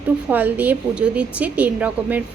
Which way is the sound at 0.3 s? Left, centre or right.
Centre.